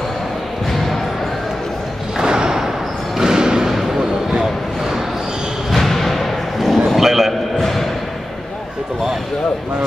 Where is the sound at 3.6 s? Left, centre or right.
Centre.